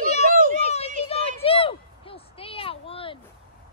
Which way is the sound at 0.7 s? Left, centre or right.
Centre.